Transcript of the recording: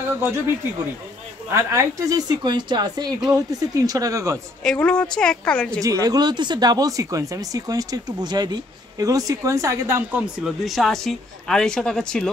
টাকা গজও বিক্রি করি। আর আরেকটা যে সিকোয়েন্সটা আছে এগুলো হইতেছে 300 টাকা গজ। এগুলো হচ্ছে এক কালার। জি, এগুলো হইতেছে ডাবল সিকোয়েন্স। আমি সিকোয়েন্সটা একটু বুঝাই দিই। এগুলো সিকোয়েন্স আগে দাম কম ছিল, 280 250 টাকা ছিল।